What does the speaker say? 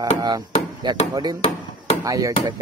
Pihak Kodim, ayo.